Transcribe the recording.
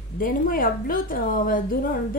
தினமும் எவ்வளோ தூரம் வந்து.